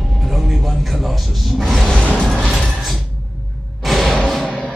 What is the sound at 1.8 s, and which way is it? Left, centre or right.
Mechanisms, left.